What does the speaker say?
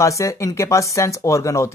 खासियत, इनके पास sense organ होते।